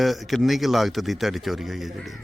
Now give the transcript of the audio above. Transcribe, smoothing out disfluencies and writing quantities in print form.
کنی کو لاگت دی تہاڈی چوری ہوئی ہے جیہڑی؟